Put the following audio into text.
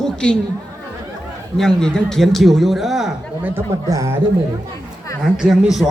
ผู้กิ่ง ยังอีกยังเขียนคิวอยู่เด้อบ่แม่นธรรมดาเด้อมื้อนี้ หางเครื่องมีสอง